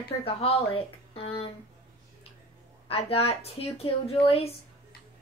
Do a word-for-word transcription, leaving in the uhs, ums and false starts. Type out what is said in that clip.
Perkaholic. Um, I got two Killjoys.